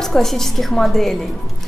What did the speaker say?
С классических моделей.